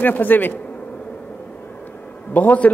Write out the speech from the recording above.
में फंसे हुए। बहुत से।